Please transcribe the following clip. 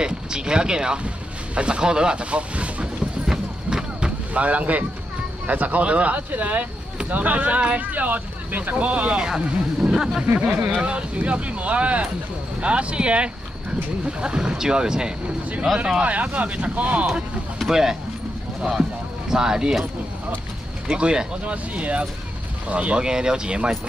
钱摕较紧哦，来10块倒啊，10块。六个人客，来10块倒啊。七个，两个三个，卖10块啊！你要变无啊？啊，四个。酒还袂请。四个，你买啊，阁卖10块。几个？三个你啊？你几个？我这四个啊。哦，无紧，了钱莫。